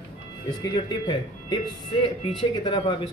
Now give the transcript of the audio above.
इसकी जो टिप है, टिप से पीछे की तरफ आप।